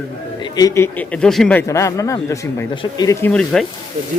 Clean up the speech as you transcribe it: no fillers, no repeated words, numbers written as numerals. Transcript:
এই জসিম ভাই তো না আপনার নাম? জসিম ভাই। দর্শক, এটা কি মরিচ ভাই?